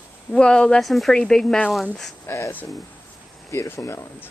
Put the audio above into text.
Whoa, that's some pretty big melons. Some beautiful melons.